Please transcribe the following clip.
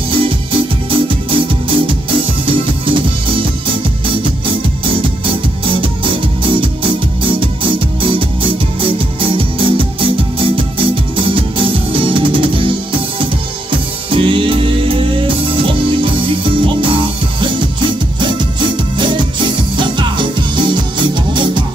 (no speech)